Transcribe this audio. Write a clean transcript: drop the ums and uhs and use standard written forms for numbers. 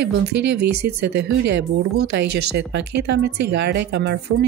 I bën thirrje Visit se te hyrja e burgut ai që shet paketa me cigare ka marrë furnizim.